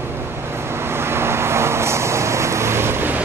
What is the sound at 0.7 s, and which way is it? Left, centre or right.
Vehicle, right.